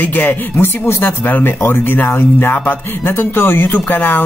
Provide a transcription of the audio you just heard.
Musím uznat, velmi originální nápad na tento YouTube kanál.